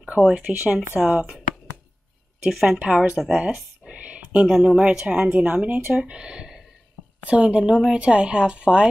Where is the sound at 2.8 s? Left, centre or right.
Centre.